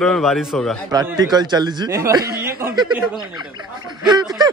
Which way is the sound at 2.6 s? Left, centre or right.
Centre.